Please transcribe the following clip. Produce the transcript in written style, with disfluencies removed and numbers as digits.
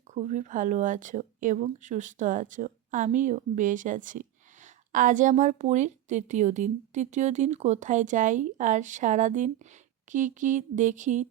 খুবই ভালো আছো এবং সুস্থ আছো। আমিও বেশ আছি। আজ আমার পুরীর তৃতীয় দিন। তৃতীয় দিন কোথায় যাই আর সারাদিন কি কি দেখি।